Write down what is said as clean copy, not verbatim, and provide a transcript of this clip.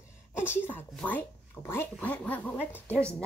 And she's like, what? What? What? What? What? What? There's